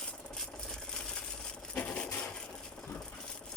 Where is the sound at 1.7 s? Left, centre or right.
Centre.